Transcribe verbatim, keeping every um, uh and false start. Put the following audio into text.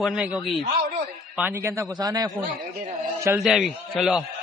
Phone में, क्योंकि पानी के अंदर घुसाना है फोन। चलते हैं अभी, चलो।